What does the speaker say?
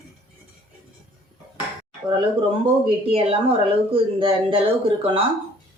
ஓரளவுக்கு ரொம்பவும் கெட்டியாக இல்லாமல் ஓரளவுக்கு இந்த அளவுக்கு இருக்கணும்.